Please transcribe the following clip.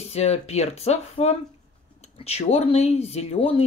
Перцев черный, зеленый.